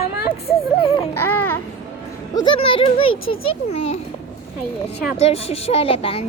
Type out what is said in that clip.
Ama haksızlık. Aa, bu da marullu içecek mi? Hayır, şap. Dur şu şöyle ben.